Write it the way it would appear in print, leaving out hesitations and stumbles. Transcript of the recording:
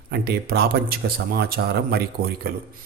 అంటే ప్రాపంచిక సమాచారం మరియు కోరికలు.